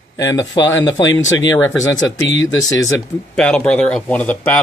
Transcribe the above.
And the flame insignia represents that this is a battle brother of one of the battle